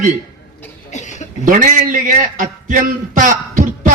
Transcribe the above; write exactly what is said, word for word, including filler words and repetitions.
ದೊಣೆಹಳ್ಳಿಗೆ ಅತ್ಯಂತ ತುರ್ತ.